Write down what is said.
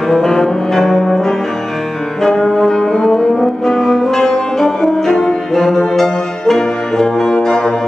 (no speech)